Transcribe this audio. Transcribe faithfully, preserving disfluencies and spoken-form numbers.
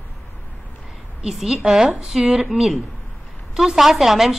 Ici, un sur mille. Tout ça, c'est la même.